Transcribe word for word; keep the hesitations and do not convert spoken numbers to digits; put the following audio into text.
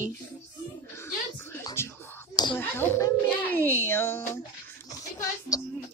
For helping me.